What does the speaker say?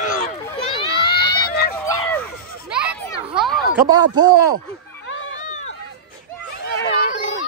Come on, Paul.